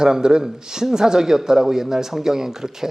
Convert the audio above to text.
사람들은 신사적이었다라고 옛날 성경엔 그렇게.